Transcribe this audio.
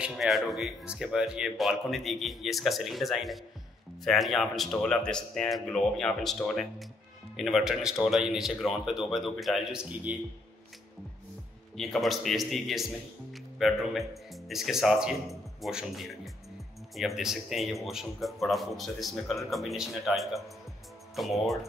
में ऐड हो गई। इसके बाद ये बालकनी दी गई, ये इसका सीलिंग डिज़ाइन है। फ़ैन यहाँ पर इंस्टॉल है, आप देख सकते हैं। ग्लोब यहाँ पर इंस्टॉल है, इन्वर्टर इंस्टॉल है। ये नीचे ग्राउंड पे 2x2 की टाइल यूज़ की गई। ये कबर्ड स्पेस दी गई इसमें बेडरूम में। इसके साथ ये वॉशरूम दिया गया। ये आप देख सकते हैं, ये वॉशरूम का बड़ा खूबसूरत इसमें कलर कम्बिनेशन है टाइल का, कमोड।